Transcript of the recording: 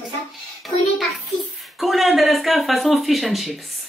Ça, prenez par 6. Colin d'Alaska façon fish and chips.